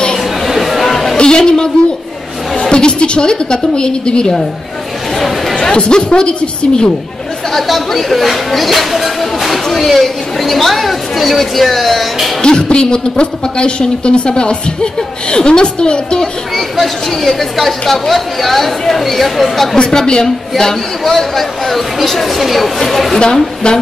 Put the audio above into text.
И я не могу повести человека, которому я не доверяю. То есть вы входите в семью. Просто, а там люди, которых вы посвятили, их принимают те люди? Их примут, но просто пока еще никто не собрался. У нас то... Если приедет ваш ученик и скажет, а вот я приехал с такой. Без проблем, да. И они его пишут в семью. Да.